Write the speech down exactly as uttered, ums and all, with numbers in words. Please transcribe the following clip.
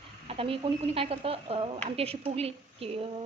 आता मी कोणी कोणी काय करतं, आमटी अशी फुगली की.